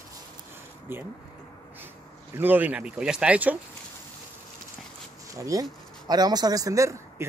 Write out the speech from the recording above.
Bien. El nudo dinámico ya está hecho. ¿Está bien? Ahora vamos a descender y